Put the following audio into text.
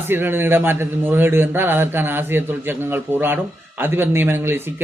ஆசிரியர்களின் இடமாற்றத்தில் முறைகேடு என்றால் அதற்கான ஆசிரியர் தொழிற்சங்கங்கள் போராடும். அதிபர் நியமனங்களில் சிக்கல்.